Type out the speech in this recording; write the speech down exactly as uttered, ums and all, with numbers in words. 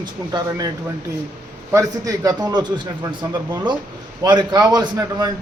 ఉంచుకుంటారనేటువంటి పరిస్థితి గతంలో చూసినటువంటి సందర్భంలో వారికి కావాల్సినటువంటి.